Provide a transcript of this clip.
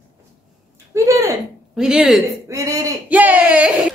We did it. We did it. We did it. Yay!